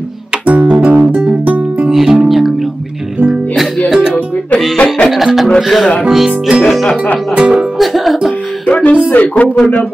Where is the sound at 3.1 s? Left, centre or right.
Right.